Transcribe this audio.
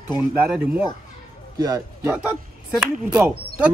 Ton arrêt de mort. Toi, c'est fini pour toi. Toi,